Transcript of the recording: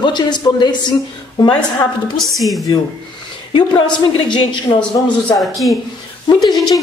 Vou te responder sim o mais rápido possível. E o próximo ingrediente que nós vamos usar aqui, muita gente ainda